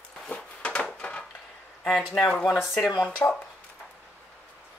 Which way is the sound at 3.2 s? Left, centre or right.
Left.